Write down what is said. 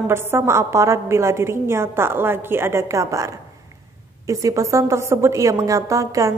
Bersama aparat bila dirinya tak lagi ada kabar. Isi pesan tersebut ia mengatakan